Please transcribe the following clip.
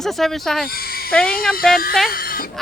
Sasabi sa akin, pahingang 20.